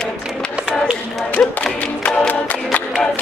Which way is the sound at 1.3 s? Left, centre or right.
Left.